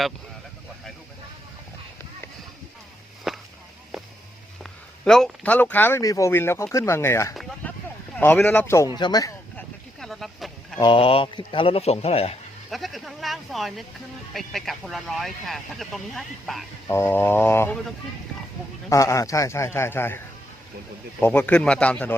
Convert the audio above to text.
แล้วถ้าลูกค้าไม่มี four wheel แล้วเขาขึ้นมาไงอ่ะ มีรถรับส่งค่ะ อ๋อมีรถรับส่งใช่ไหม ค่ะจะคิดค่ารถรับส่งค่ะ อ๋อคิดค่ารถรับส่งเท่าไหร่อ่ะ แล้วถ้าเกิดข้างล่างซอยเนี่ยขึ้นไปกลับคนละ100ค่ะ ถ้าเกิดตรงนี้50 บาท อ๋อ โอ้ไม่ต้องขึ้นค่ะโอ้ย ใช่ใช่ใช่ใช่ผมก็ขึ้นมาตามถนน